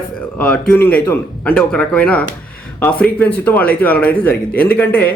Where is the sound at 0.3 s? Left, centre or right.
Centre.